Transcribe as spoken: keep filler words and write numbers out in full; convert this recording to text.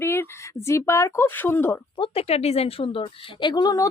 Zipper খুব সুন্দর, প্রত্যেকটা ডিজাইন সুন্দর। এগুলো।